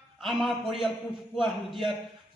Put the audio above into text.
আমাৰ পৰিয়াল পোহপাল দিয়াত।